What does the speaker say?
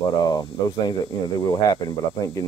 But those things that, you know, they will happen. But I think getting